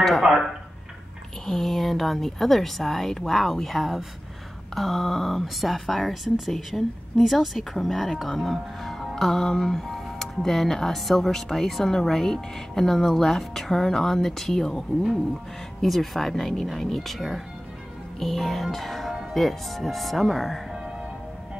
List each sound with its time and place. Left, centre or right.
0.2 s speech: centre
1.4 s speech: centre